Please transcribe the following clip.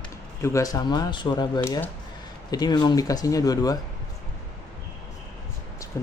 Juga sama Surabaya. Jadi memang dikasihnya dua-dua.